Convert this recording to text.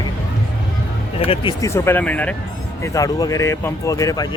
हे सगळं 30-30 रुपयाला मिळणार आहे. हे झाडू वगैरे, पंप वगैरे पाहिजे.